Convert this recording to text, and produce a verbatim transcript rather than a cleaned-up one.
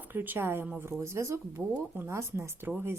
Включаємо в розв'язок, бо у нас не строгий.